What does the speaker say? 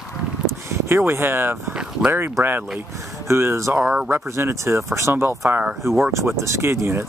Here we have Larry Bradley, who is our representative for Sunbelt Fire, who works with the skid unit.